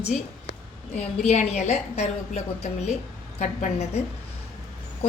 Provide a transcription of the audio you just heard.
இஞ்சி, பிரியாணி இலை, கருவேப்பிலை, கொத்தமல்லி கட் பண்ணது.